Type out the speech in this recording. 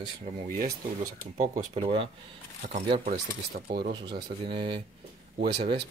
Removí esto, lo saqué un poco, después lo voy a cambiar por este que está poderoso. O sea, este tiene USBs.